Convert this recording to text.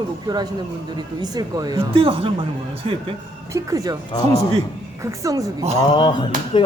목표로 하시는 분들이 또 있을 거예요. 이때가 가장 많이 모여요, 새해 때? 피크죠. 성수기. 극성수기. 아, 이때가.